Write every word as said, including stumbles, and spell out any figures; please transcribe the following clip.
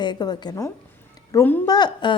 வேக வைக்கணும். ரொம்ப.